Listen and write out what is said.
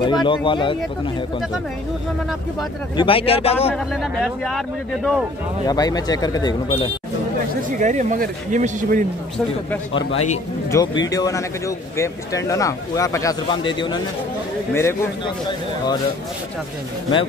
भाई लॉक वाला है, पता ना है कौन सा। ये भाई क्या रुपया को कर लेना भैंस यार, मुझे दे दो। या भाई मैं चेक करके देख लूँ पहले। मगर ये और भाई जो वीडियो बनाने का जो गेम स्टैंड है ना वो यार 50 रुपये में दे दिया उन्होंने मेरे को। और मैं।